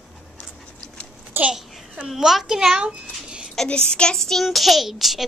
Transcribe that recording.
Okay, I'm walking out a disgusting cage.